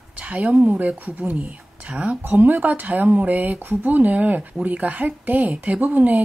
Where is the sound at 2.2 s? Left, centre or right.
Right.